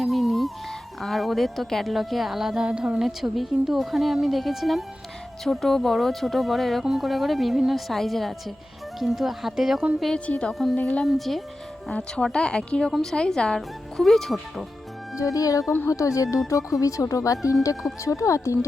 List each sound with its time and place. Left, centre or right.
0.0 s music: centre
1.0 s a woman's voice: centre
10.2 s a woman's voice: left
10.5 s a woman's voice: centre
11.9 s speech: centre
13.6 s a woman's voice: centre
15.1 s speech: left